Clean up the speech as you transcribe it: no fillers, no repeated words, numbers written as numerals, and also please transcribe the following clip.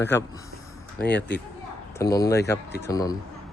นะครับ นี่ติดถนนเลยครับ ติดถนน